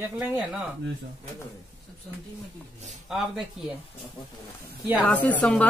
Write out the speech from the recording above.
देख लेंगे ना। आप देखिए क्या। क्लासेस संवाद।